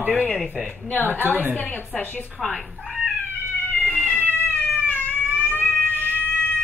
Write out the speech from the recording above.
Doing anything. No, Ellie's getting upset. She's crying.